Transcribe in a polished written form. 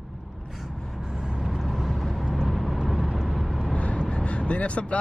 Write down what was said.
They have some.